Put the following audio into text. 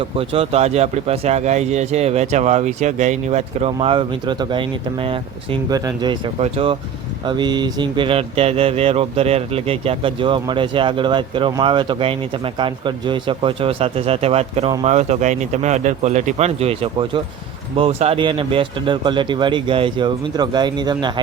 શકો છો. તો આજે આપણી પાસે આ ગાય જે છે એ વેચાવા આવી છે. ગાયની વાત કરવામાં આવે મિત્રો, તો ગાયની તમે સિંગ પેટર્ન જોઈ શકો છો. આવી સિંગ પેટર્ન અત્યારે rare of the rare, એટલે કે ક્યાંક જ જોવા મળે છે. આગળ વાત કરવામાં આવે તો ગાયની તમે કાનકટ જોઈ શકો છો. સાથે સાથે વાત કરવામાં આવે તો ગાયની તમે અડર ક્વોલિટી પણ જોઈ શકો છો. બહુ સારી અને બેસ્ટ અડર ક્વોલિટીવાળી ગાય છે. હવે મિત્રો, ગાયની તમને